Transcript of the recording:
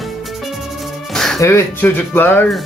Evet çocuklar.